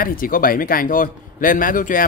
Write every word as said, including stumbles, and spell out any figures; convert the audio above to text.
thì chỉ có bảy mươi cành thôi. Lên mã giúp cho em.